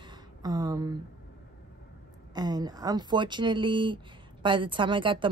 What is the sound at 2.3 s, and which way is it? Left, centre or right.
Speech, centre.